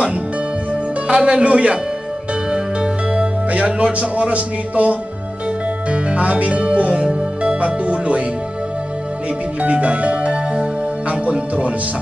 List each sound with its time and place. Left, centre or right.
1.0 s speech: right
2.5 s music: right
5.9 s speech: right
9.6 s speech: right